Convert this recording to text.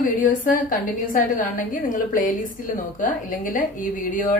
Videos continuous ആയിട്ട് കാണണമെങ്കിൽ നിങ്ങൾ പ്ലേലിസ്റ്റിൽ നോക്കുക, ഇല്ലെങ്കിൽ ഈ വീഡിയോ.